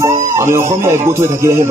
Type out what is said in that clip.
আমি অসমীয়া একগোট হৈ থাকিলেহে।